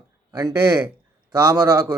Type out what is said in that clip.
అంటే తామరాకు.